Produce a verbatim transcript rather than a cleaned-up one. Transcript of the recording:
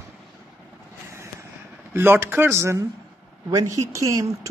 Lord Curzon, when he came to